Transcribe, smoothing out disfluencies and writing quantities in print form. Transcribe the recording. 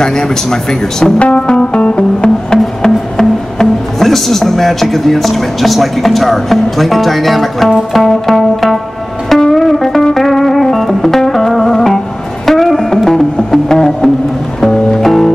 Dynamics of my fingers. This is the magic of the instrument, just like a guitar, playing it dynamically.